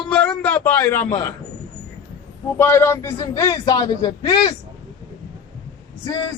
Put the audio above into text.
Onların da bayramı. Bu bayram bizim değil sadece. Biz, siz.